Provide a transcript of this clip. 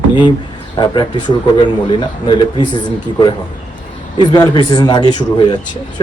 নিয়েই প্র্যাকটিস শুরু করবেন মলিনা, নইলে প্রি সিজন কী করে হবে। East Bengal pre season আগেই শুরু হয়ে যাচ্ছে।